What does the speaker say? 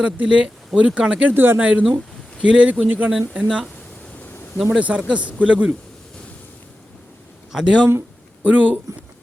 ത്തിലെ ഒരു കണക്കെഴുത്തുകാരനായിരുന്നു കീലേരി കുഞ്ഞിക്കണ്ണൻ എന്ന നമ്മുടെ സർക്കസ് കുലഗുരു. അദ്ദേഹം ഒരു